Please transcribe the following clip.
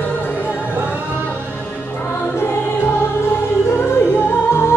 Alleluia.